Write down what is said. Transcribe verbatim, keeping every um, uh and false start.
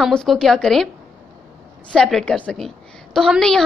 हम उसको क्या करें, सेपरेट कर सकें। तो हमने यहाँ।